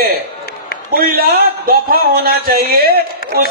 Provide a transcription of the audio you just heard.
पहला दफा होना चाहिए।